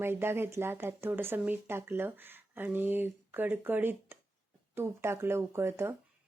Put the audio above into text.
मैदा घेतला, त्यात थोडंसं मीठ टाकलं आणि कडकडीत तूप टाकलं उकळतं.